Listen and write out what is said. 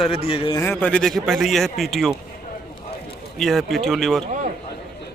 सारे दिए गए हैं। पहले देखिए, पहले ये है पीटीओ, ये है पीटीओ लीवर।